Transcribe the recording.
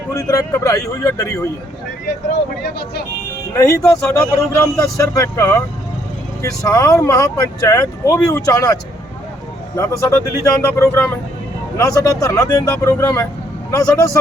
پوری طرح گھبرائی ہوئی ہے، ڈری ہوئی ہے۔ نہیں تاں ساڈا پروگرام تاں صرف اک کسان مہاپنچایت، اوہ وی اچانا چ۔ نہ تاں ساڈا دلی جان دا پروگرام ہے، نہ ساڈا دھرنا دین دا پروگرام ہے، نہ ساڈا۔